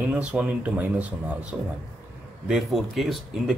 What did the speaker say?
Minus 1 into minus 1 also 1. Therefore, case in the